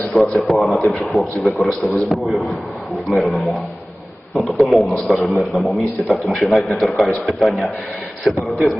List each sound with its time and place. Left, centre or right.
0.1 s a man's voice: centre